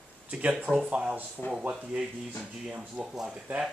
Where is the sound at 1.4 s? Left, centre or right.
Left.